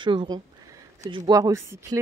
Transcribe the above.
Chevron. C'est du bois recyclé.